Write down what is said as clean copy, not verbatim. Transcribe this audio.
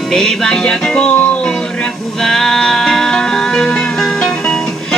Beba ya corre a jugar.